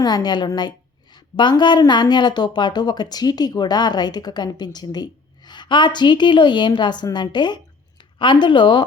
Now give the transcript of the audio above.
నాణ్యాలున్నాయి. బంగారు నాణ్యాలతో పాటు ఒక చీటీ కూడా ఆ రైతుకు కనిపించింది. ఆ చీటీలో ఏం రాసుందంటే, అందులో.